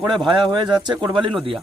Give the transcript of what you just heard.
করে ভায়া হয়ে যাচ্ছে কোটবালি নদিয়া।